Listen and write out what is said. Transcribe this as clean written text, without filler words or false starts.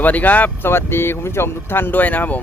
วัสดีครับ สวัสดีคุณผู้ชมทุกท่านด้วยนะครับผม